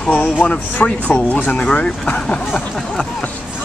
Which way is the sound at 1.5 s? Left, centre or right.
Left.